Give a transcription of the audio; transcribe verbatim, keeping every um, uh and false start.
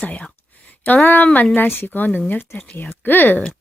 연하남 만나시고 능력자세요. 끝.